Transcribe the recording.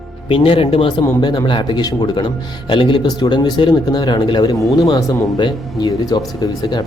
പിന്നെ 2 മാസം മുമ്പേ നമ്മൾ ആപ്ലിക്കേഷൻ കൊടുക്കണം. അല്ലെങ്കിൽ ഇപ്പോൾ സ്റ്റുഡൻറ്റ് വിസയിൽ നിൽക്കുന്നവരാണെങ്കിൽ അവർ 3 മാസം മുമ്പേ ഈ ഒരു ജോബ് സീക്കർ വിസയ്ക്ക്.